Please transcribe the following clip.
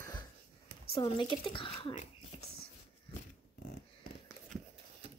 So let me get the cards.